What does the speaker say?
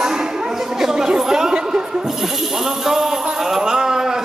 On entend, alors là,